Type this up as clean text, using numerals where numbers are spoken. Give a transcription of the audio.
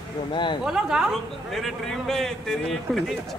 बोलो गाओ। मेरे ड्रीम में तेरी एंट्री।